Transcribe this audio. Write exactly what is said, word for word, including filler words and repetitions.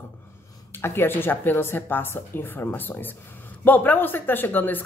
Aqui a gente apenas repassa informações. Bom, para você que tá chegando nesse